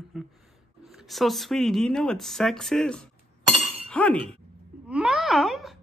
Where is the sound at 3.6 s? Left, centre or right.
Centre.